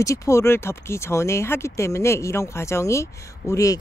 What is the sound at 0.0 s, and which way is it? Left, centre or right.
Speech, centre.